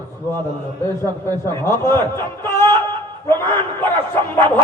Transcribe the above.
সুবহানাল্লাহ, বেশক বেশক, হক। পর্যন্ত প্রমাণ করা সম্ভব।